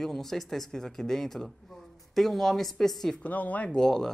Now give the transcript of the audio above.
Não sei se está escrito aqui dentro. Gola. Tem um nome específico. Não, não é gola.